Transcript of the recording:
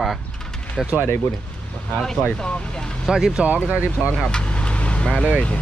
แต่ซอยใดบุญหาซอย 12 จ้ะ ซอย 12 ซอย 12 ครับ มาเลย